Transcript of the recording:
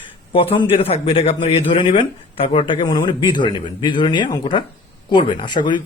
প্রথম যেটা থাকবে এটাকে আপনার এ ধরে নেবেন, তারপর এটাকে মনে মনে বি ধরে নেবেন, বি ধরে নিয়ে অঙ্কটা করবেন। আশা করি।